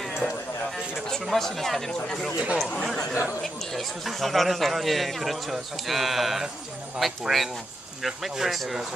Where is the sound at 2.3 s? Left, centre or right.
Right.